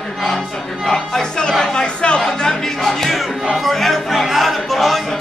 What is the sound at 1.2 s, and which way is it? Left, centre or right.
Chatter, centre.